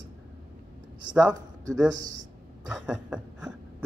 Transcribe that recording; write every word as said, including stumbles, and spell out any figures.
stuff, to this.